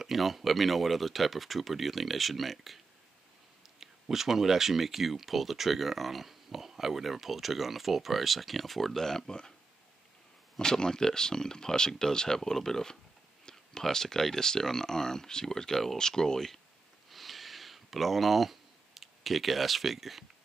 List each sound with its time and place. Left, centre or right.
0.0 s speech: centre
3.8 s speech: centre
10.6 s speech: centre
17.1 s a sound: centre